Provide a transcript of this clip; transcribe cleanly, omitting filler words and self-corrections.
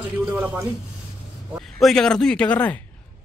वाला पानी। ओए क्या कर रहा तू, ये क्या कर रहा है?